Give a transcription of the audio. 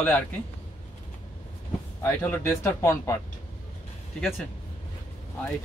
বলে আর কি। আর এটা হলো ড্রেসটার ফ্রন্ট পার্ট, ঠিক আছে। আর এটা